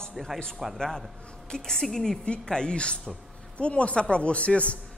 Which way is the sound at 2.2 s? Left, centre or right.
Left.